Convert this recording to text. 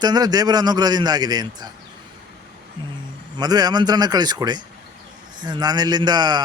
ಅಂದರೆ ದೇವರ ಅನುಗ್ರಹದಿಂದ ಆಗಿದೆ ಅಂತ. ಮದುವೆ ಆಮಂತ್ರಣ ಕಳಿಸ್ಕೊಡಿ, ನಾನಿಲ್ಲಿಂದ.